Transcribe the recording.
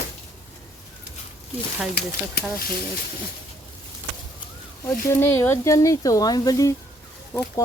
কি থাকবে, সব খারাপ হয়ে যাচ্ছে। ওর জন্যেই তো আমি বলি ও।